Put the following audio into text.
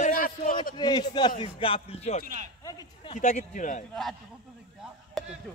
6 আর 6, গাফিল shot. কিতা কিচ্ছু নাই।